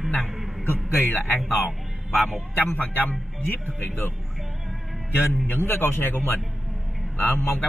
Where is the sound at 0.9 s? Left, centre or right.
Left.